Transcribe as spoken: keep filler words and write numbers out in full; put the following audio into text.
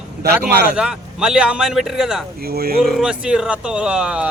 డాకు మహారాజా. మళ్ళీ ఆ అమ్మాయిని పెట్టారు కదా, ఊర్వశి రథ.